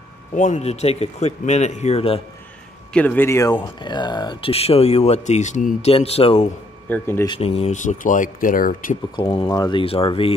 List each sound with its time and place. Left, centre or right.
0.3 s speech: left
2.9 s speech: centre; by 6.5 s left
6.9 s speech: centre
7.2 s speech: left
9.1 s speech: left